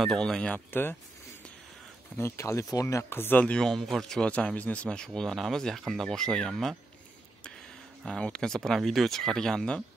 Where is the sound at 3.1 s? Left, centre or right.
Left.